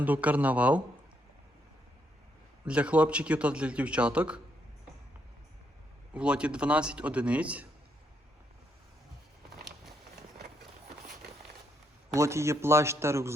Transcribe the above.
Карнавал для хлопчиків та для дівчаток. В лоті 12 одиниць. В лоті є плащ та рюкзак.